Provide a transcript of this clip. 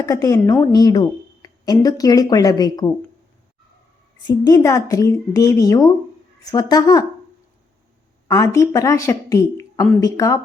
ಸಾರ್ಥಕತೆಯನ್ನು ನೀಡು ಎಂದು ಕೇಳಿಕೊಳ್ಳಬೇಕು. ಸಿದ್ಧಿದಾತ್ರಿ ದೇವಿಯು ಸ್ವತಃ ಆದಿಪರಾಶಕ್ತಿ ಅಂಬಿಕಾ.